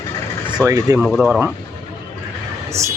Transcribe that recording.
So ఇది ముఖద్వారం.